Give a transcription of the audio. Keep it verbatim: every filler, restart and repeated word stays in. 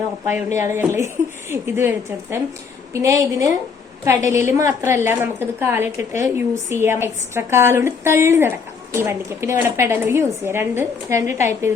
ഉറപ്പായതുകൊണ്ടാണ് ഞങ്ങൾ ഇത് മേടിച്ചെടുത്തത്. പിന്നെ ഇതിന് പെഡലിൽ മാത്രമല്ല, നമുക്കിത് കാലിട്ടിട്ട് യൂസ് ചെയ്യാം. എക്സ്ട്രാ കാലുകൊണ്ട് തള്ളി നടക്കാം ഈ വണ്ടിക്ക്. പിന്നെ ഇവിടെ പെഡലും യൂസ് ചെയ്യാം. രണ്ട് രണ്ട് ടൈപ്പ്.